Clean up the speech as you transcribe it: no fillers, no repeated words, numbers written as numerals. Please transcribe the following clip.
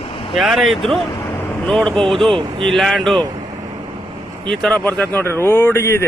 ಯಾರೇ ಇದ್ರು ನೋಡಬಹುದು. ಈ ಲ್ಯಾಂಡು ಈ ತರ ಬರ್ತೈತೆ ನೋಡ್ರಿ, ರೋಡ್ಗೆ ಇದೆ.